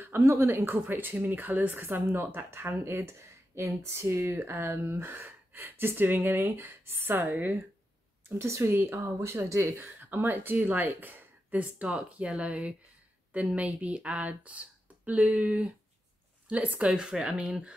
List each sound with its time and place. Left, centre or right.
0.0 s a sound: right
0.3 s a woman's voice: right
9.9 s a woman's voice: right; by 17.7 s centre